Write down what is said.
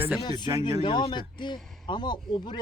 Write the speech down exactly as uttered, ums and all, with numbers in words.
Yine sürgün devam Dengeli gelişti. etti ama o.